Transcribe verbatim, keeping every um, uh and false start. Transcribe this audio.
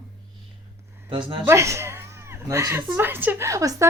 Та значить, значить, Бачу, останній.